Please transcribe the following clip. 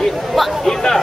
Wa.